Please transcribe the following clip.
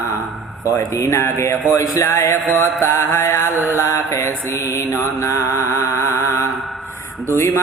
কয়দিন আগে কইসলায় কথা, হায় আল্লাহকে চিনো না। 2।